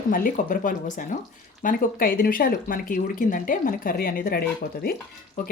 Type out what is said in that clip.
మళ్ళీ కొబ్బరి పాలు పోసాను. మనకి ఒక 5 నిమిషాలు మనకి ఉడికిందంటే మన కర్రీ అనేది రెడీ అయిపోతుంది. ఓకే.